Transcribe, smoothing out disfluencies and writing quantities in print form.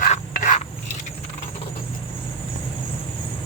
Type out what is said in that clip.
(no speech)